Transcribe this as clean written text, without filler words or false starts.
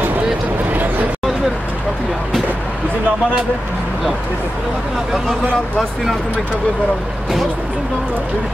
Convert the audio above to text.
Bizim lamba nerede? Takozlar al, lastiğin altındaki takozlar al.